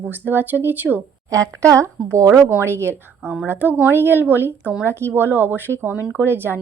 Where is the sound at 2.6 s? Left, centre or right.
Right.